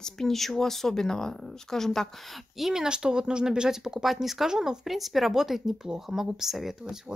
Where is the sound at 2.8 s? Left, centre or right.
Centre.